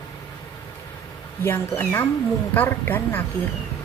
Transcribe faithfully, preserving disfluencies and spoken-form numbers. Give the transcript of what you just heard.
Yang keenam, Mungkar dan Nakir.